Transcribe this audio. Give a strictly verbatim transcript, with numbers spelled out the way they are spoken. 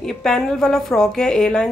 ये पैनल वाला फ्रॉक है, ए लाइन।